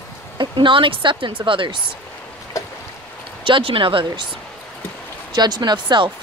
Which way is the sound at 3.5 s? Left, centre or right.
Right.